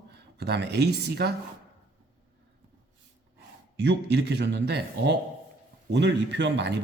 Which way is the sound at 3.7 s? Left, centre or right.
Right.